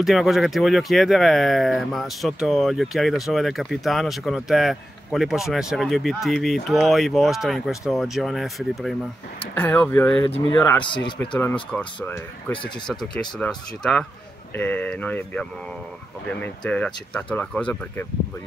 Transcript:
L'ultima cosa che ti voglio chiedere è, ma sotto gli occhiali da sole del capitano, secondo te quali possono essere gli obiettivi tuoi, vostri, in questo girone F di prima? È ovvio, è di migliorarsi rispetto all'anno scorso, e questo ci è stato chiesto dalla società e noi abbiamo ovviamente accettato la cosa perché